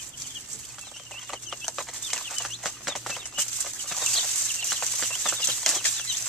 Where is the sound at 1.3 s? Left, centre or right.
Centre.